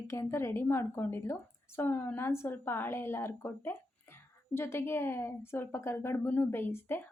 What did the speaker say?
ಅಂತ ready ಮಾಡ್ಕೊಂಡಿದ್ಲು. So ನಾನು ಸ್ವಲ್ಪ ಹಾಳೆ ಎಲ್ಲ ಹರ್ಕೊಟ್ಟೆ, ಜೊತೆಗೆ ಸ್ವಲ್ಪ ಕರ್ಗಡುಬು ಬೇಯಿಸಿದೆ.